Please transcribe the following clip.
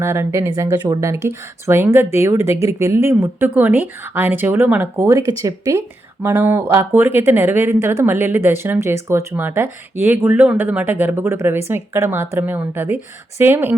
ఉన్నారంటే నిజంగా చూడడానికి స్వయంగా దేవుడి దగ్గరికి వెళ్ళి ముట్టుకొని ఆయన చెవిలో మన కోరిక చెప్పి మనం ఆ కోరిక అయితే నెరవేరిన తర్వాత మళ్ళీ వెళ్ళి దర్శనం చేసుకోవచ్చు మాట. ఏ గుళ్ళో ఉండదు మాట గర్భగుడి ప్రవేశం, ఇక్కడ మాత్రమే ఉంటుంది. సేమ్.